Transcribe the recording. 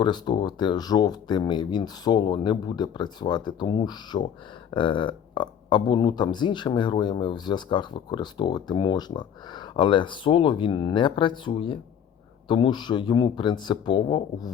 Використовувати жовтими, він соло не буде працювати, тому що або, ну, там з іншими героями в зв'язках використовувати можна, але соло він не працює, тому що йому принципово.